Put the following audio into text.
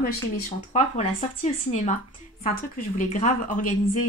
Moche et Méchant 3 pour la sortie au cinéma. C'est un truc que je voulais grave organiser.